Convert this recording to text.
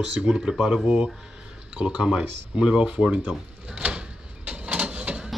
O segundo preparo eu vou colocar mais. Vamos levar ao forno então.